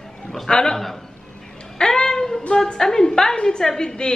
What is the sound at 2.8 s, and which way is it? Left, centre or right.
Speech, centre.